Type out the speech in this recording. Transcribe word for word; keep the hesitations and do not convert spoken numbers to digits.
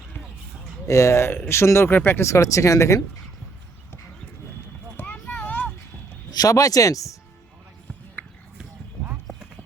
এ, সুন্দর করে প্র্যাকটিস করাচ্ছে এখানে দেখেন। সবাই চেঞ্জ।